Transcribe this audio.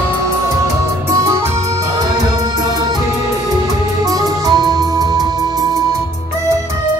कायम राखेको छु।